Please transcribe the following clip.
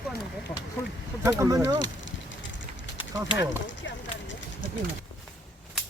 잠깐만요. 가서.